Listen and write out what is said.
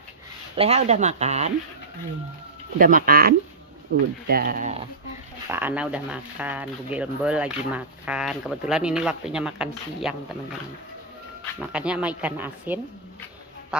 Leha udah makan? Udah makan? Udah. Pak Ana udah makan, Bu Gembol lagi makan. Kebetulan ini waktunya makan siang, teman-teman. Makannya sama ikan asin.